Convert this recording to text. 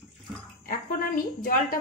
এখন আমি জলটা